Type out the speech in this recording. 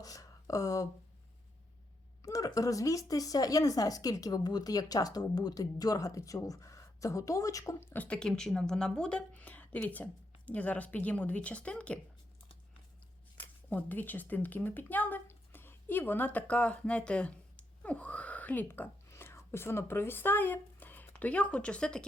Ну, розлізтися. Я не знаю, скільки ви будете, як часто ви будете дьоргати цю заготовочку. Ось таким чином вона буде. Дивіться, я зараз підійму дві частинки. От, дві частинки ми підняли. І вона така, знаєте, ну, хліпка. Ось воно провісає. То я хочу все-таки.